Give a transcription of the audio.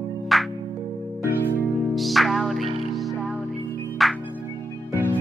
Shouty.